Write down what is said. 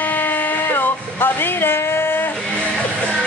Oh, I'll be there.